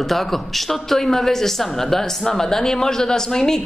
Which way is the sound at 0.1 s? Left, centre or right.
Centre.